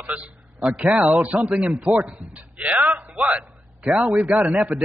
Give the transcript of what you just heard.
Office. Cal, something important. Yeah? What? Cal, we've got an epidemic.